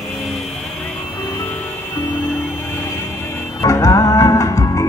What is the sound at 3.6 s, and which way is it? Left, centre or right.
Music, left.